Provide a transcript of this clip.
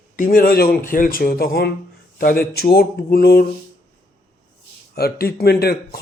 টিমের হয়ে যখন খেলছো তখন তাদের চোটগুলোর ট্রিটমেন্টের।